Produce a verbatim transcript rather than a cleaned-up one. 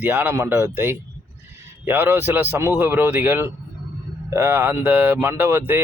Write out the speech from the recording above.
தியான மண்டபத்தை யாரோ சில சமூக விரோதிகள் அந்த மண்டபத்தை.